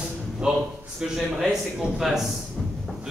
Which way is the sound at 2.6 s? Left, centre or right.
Centre.